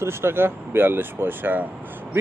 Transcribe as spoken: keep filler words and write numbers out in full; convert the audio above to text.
টাকা বিয়াল্লিশ পয়সা।